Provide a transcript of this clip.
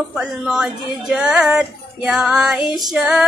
المعجزات. يا عائشة.